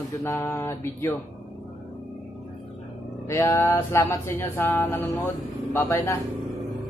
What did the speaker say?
Na video. Kaya salamat sa inyo sa nanonood. Bye-bye na.